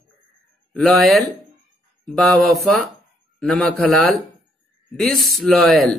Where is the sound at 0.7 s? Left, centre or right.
Centre.